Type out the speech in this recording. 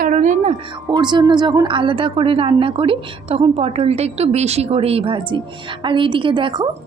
কারণে না ওর জন্য যখন আলাদা করে রান্না করি তখন পটলটা একটু বেশি করেই ভাজি। আর এইদিকে দেখো।